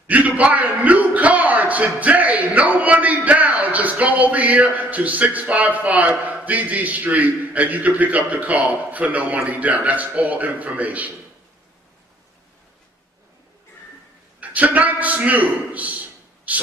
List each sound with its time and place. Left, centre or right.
0.0 s a man's voice: right
14.4 s a man's voice: right